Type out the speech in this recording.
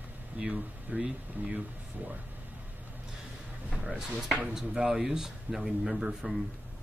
U3, and U4. Alright, so let's plug in some values. Now we remember from